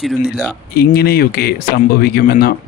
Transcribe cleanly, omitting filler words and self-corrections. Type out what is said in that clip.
ിരുന്നില്ല ഇങ്ങനെയൊക്കെ സംഭവിക്കുമെന്ന്.